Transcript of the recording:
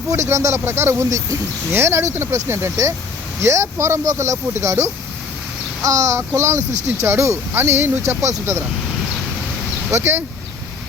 లఫూటి గ్రంథాల ప్రకారం ఉంది. నేను అడుగుతున్న ప్రశ్న ఏంటంటే, ఏ పోరంబోక లఫూటి గాడు ఆ కులాలను సృష్టించాడు అని నువ్వు చెప్పాల్సి ఉంటుందిరా. ఓకే.